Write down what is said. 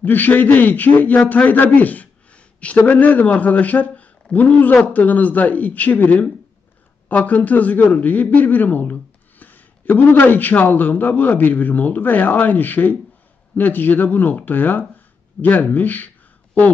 Düşeyde 2, yatayda 1. İşte ben ne dedim arkadaşlar? Bunu uzattığınızda 2 birim, akıntı hızı görüldüğü gibi 1 birim oldu. Bunu da 2 aldığımda bu da 1 birim oldu. Veya aynı şey neticede bu noktaya gelmiş oldu.